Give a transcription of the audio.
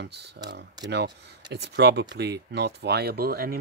You know, it's probably not viable anymore.